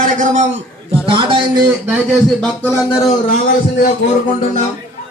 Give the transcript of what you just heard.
కార్యక్రమం స్టార్ట్ అయింది. దయచేసి భక్తులందరూ రావాల్సిందిగా కోరుకుంటున్నాం.